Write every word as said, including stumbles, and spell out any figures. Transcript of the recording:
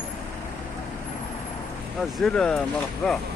الزل مرحبا.